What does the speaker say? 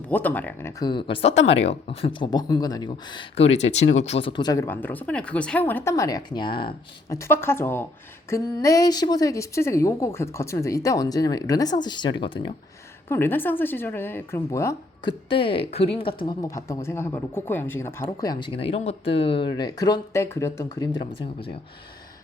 먹었단 말이야. 그냥 그걸 썼단 말이에요. 구워 먹은 건 아니고 그걸 이제 진흙을 구워서 도자기로 만들어서 그냥 그걸 사용을 했단 말이야. 그냥 투박하죠. 근데 15세기, 17세기 요거 거치면서 이때 언제냐면 르네상스 시절이거든요. 그럼 르네상스 시절에 그럼 뭐야? 그때 그림 같은 거 한번 봤던 거 생각해봐. 로코코 양식이나 바로크 양식이나 이런 것들에 그런 때 그렸던 그림들 한번 생각해보세요.